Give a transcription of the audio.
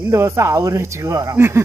இந்த வருஷம் அவர் வச்சுக்குவாராம்.